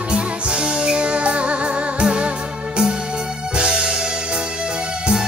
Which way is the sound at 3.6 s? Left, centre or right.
Right.